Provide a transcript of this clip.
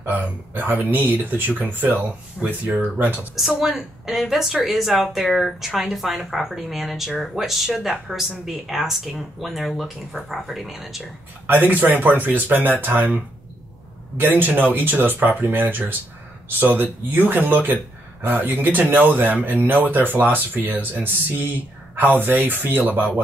have a need that you can fill with your rentals. So when an investor is out there trying to find a property manager, what should that person be asking when they're looking for a property manager? I think it's very important for you to spend that time getting to know each of those property managers so that you can look at, you can get to know them and know what their philosophy is and see how they feel about what